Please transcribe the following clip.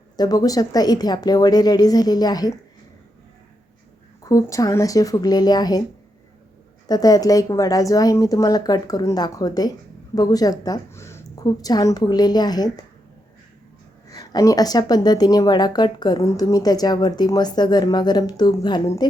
तर बघू शकता इथे आपले वडे रेडी झालेले आहेत, खूप छान असे फुगलेले आहेत. तर त्यातला एक वडा जो आहे मी तुम्हाला कट करून दाखवते. बघू शकता खूप छान फुगलेले आहेत. आणि अशा पद्धतीने वडा कट करून तुम्ही त्याच्यावरती मस्त गरमागरम तूप घालून ते.